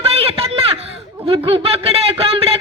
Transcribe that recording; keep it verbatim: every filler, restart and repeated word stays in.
बळी घेतात ना, बकडे, कोंबडे.